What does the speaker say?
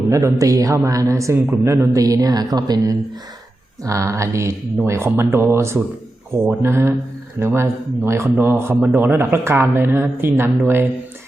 นักดนตรีเข้ามานะซึ่งกลุ่มนักดนตรีเนี่ยก็เป็น อดีตหน่วยคอมมานโดสุดโหดนะฮะหรือว่าหน่วยคอมมานโดระดับพระกาฬเลยนะฮะที่นำโดย